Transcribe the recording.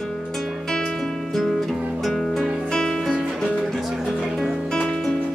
(no speech)